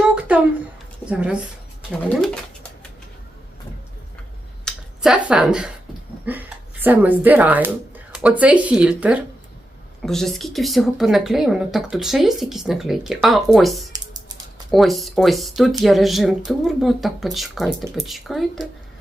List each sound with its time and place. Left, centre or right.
0.0 s a sound: centre
1.1 s speech: centre
4.6 s finger snapping: centre
6.3 s speech: centre
13.9 s typing: centre
14.7 s speech: centre